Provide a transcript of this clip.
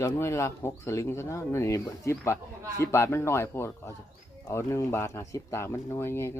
เอาหน่วยละ 6 สลึงซะนะ นั่นนี่ 10 บาท 10 บาทมันน้อยโพด เอา 1 บาท 50 ตังค์ มันน้อยไง ก็